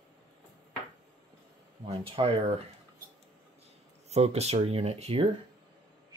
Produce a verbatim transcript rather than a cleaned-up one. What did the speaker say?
My entire focuser unit here.